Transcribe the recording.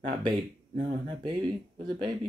Not Baby. No, not Baby. Was it Baby?